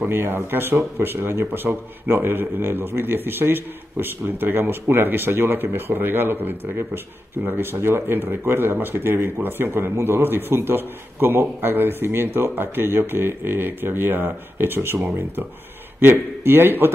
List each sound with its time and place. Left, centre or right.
0.1 s speech: right